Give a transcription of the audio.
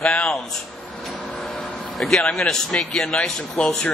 Pounds. Again, I'm going to sneak in nice and close here.